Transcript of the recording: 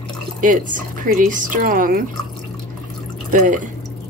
It's pretty strong, but